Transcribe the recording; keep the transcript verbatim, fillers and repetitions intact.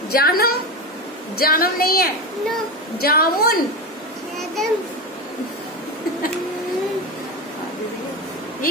जानम जानम नहीं है, जामुन। ये।